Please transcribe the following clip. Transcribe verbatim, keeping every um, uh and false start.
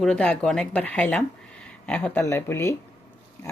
আগে অনেকবার খাইলাম হতাল্লাই বলি।